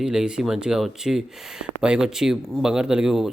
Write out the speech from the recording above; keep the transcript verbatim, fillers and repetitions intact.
లేచి మంచిగా వచ్చి పైకి వచ్చి బంగారు తల్లికి.